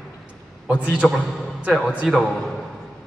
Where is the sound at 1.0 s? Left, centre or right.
Centre.